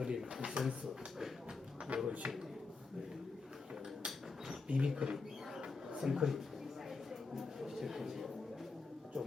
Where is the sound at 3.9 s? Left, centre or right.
Centre.